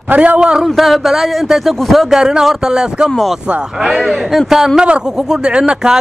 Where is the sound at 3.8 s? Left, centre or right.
Centre.